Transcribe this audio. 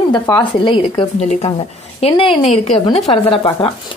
இந்த ஃபாசிலில் இருக்குது அப்படின்னு சொல்லியிருக்காங்க. என்ன என்ன இருக்குது அப்படின்னு ஃபர்தராக பார்க்கலாம்.